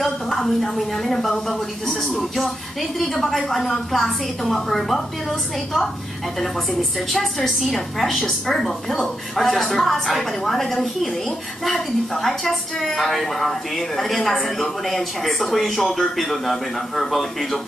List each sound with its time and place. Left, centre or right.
0.0 s a woman's voice: centre